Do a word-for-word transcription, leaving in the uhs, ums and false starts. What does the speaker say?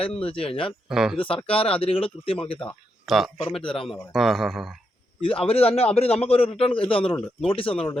പറയുന്നത് വെച്ച് കഴിഞ്ഞാൽ ആ. ഇത് സർക്കാർ അതിരുകൾ കൃത്യമാക്കി താ, താ. പെർമിറ്റ് തരാമെന്നാ പറയുന്നത്. ആ ഹാ ഹാ ഇത് അവർ തന്നെ അവർ നമുക്കൊരു റിട്ടേൺ ഇത് തന്നിട്ടുണ്ട്, നോട്ടീസ് തന്നിട്ടുണ്ട്.